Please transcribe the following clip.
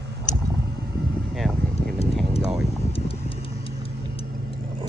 Thì mình hàng rồi.